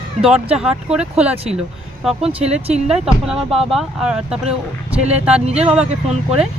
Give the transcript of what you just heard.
দরজা হাট করে খোলা ছিল। তখন ছেলে চিল্লায়, তখন আমার বাবা আর তারপরে ছেলে তার নিজের বাবাকে ফোন করে।